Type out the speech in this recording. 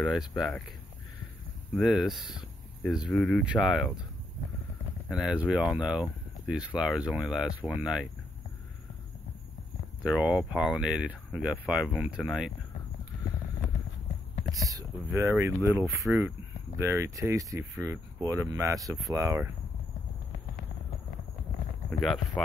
Paradise back. This is Voodoo Child. And as we all know, these flowers only last one night. They're all pollinated. We got 5 of them tonight. It's very little fruit, very tasty fruit. What a massive flower. We got 5.